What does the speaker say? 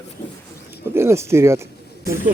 11 ряд.